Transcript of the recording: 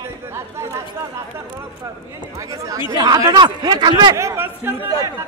पीछे हाथ हटा, ये कलवे।